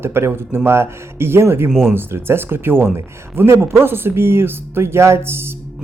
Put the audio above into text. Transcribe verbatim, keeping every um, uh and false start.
Тепер його тут немає. І є нові монстри, це скорпіони. Вони або просто собі стоять.